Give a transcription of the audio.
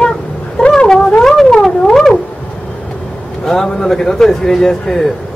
Ah, bueno, lo que trata de decir ella es que.